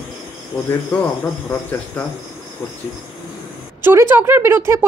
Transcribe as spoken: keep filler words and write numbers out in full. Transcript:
ওদেরকেও আমরা ধরার চেষ্টা করছি। চুরি চক্রের বিরুদ্ধে।